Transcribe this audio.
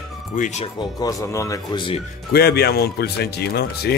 Qui c'è qualcosa, non è così. Qui abbiamo un pulsantino, sì.